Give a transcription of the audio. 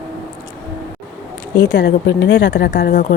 ఈ తెలగపిండిని రకరకాలుగా కూడా.